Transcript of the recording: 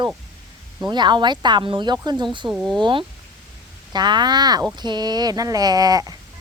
ลูก หนูอย่าเอาไว้ต่ำหนูยกขึ้นสูงสูงๆจ้า โอเค นั่นแหละ